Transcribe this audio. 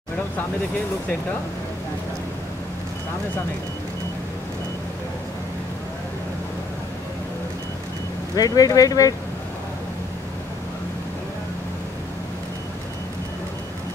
Madam सामने देखिए, look centre, सामने सामने। Wait wait wait wait.